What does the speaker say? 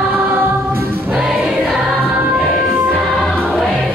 Way down, way down.